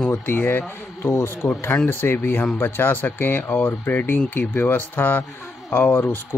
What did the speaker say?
होती है तो उसको ठंड से भी हम बचा सकें और बेडिंग की व्यवस्था और उसको।